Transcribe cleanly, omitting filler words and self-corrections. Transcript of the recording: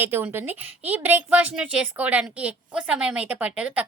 అయితే ఉంటుంది. ఈ బ్రేక్ఫాస్ట్ను చేసుకోవడానికి ఎక్కువ సమయం అయితే పట్టదు.